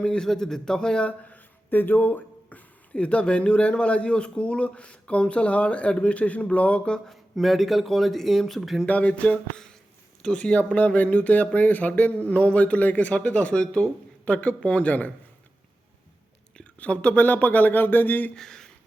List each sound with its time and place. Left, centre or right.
0.0 s speech: left
0.3 s speech: centre
1.0 s a man's voice: left
1.7 s a sound: left
2.9 s speech: left
7.1 s speech: centre
8.9 s a man's voice: left
10.2 s speech: left
10.8 s a man's voice: left
16.7 s speech: left
17.2 s speech: left
18.3 s a sound: centre